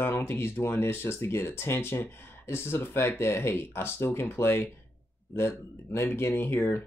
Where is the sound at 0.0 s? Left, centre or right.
Left.